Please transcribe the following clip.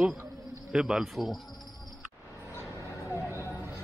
בבלפור.